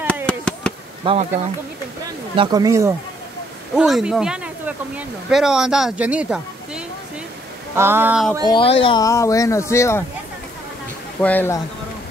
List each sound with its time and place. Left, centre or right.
0.0 s chop: centre
1.0 s speech: right
2.3 s speech: centre
3.7 s speech: centre
8.5 s speech: left
11.1 s speech: centre